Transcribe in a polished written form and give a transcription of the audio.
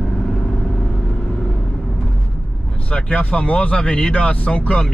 Essa aqui é a famosa Avenida São Camilo.